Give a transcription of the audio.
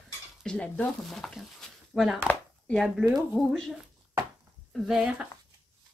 Je l'adore, remarque. Voilà, il y a bleu, rouge, vert.